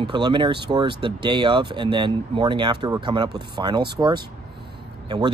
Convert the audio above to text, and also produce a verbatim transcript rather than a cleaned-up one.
Preliminary scores the day of, and then morning after we're coming up with final scores. And we're